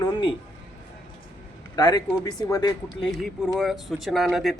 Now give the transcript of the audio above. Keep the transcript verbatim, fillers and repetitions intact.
नोंदणी डायरेक्ट ओबीसीमध्ये कुठलीही पूर्व सूचना न देता.